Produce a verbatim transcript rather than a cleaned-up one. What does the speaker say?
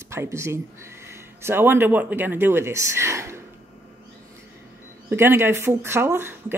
Papers in. So I wonder what we're going to do with this. We're going to go full colour. We're